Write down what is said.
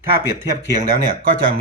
ถ้าเปรียบเทียบเคียงแล้วเนี่ยก็จะ